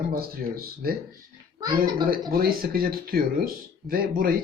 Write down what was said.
Bastırıyoruz ve burayı sıkıca tutuyoruz ve burayı.